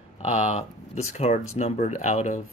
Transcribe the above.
This card's numbered out of